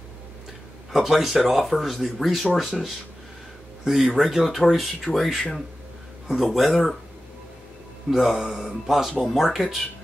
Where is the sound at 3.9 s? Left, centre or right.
Centre.